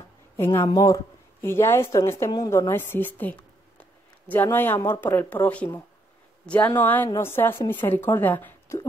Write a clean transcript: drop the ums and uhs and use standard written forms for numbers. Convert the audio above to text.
en amor. Y ya esto en este mundo no existe. Ya no hay amor por el prójimo. Ya no se hace misericordia.